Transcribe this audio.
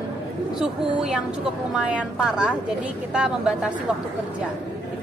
Suhu yang cukup lumayan parah, jadi kita membatasi waktu kerja.